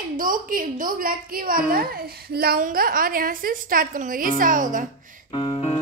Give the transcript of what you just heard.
दो ब्लैक की वाला लाऊंगा और यहाँ से स्टार्ट करूंगा, ये सा होगा।